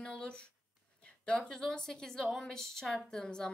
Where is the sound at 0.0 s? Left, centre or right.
Centre.